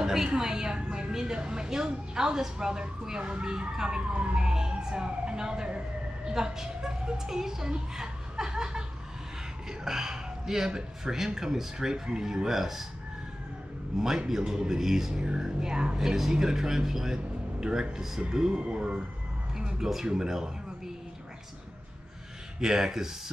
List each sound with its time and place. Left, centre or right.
0.0 s a sound: centre
0.3 s a woman's voice: centre
13.9 s a man's voice: centre
16.0 s a man's voice: centre
19.5 s music: centre
22.6 s a man's voice: centre